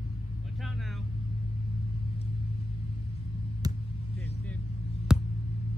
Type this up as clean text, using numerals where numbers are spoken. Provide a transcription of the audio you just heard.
Watch out now. Stand, stand.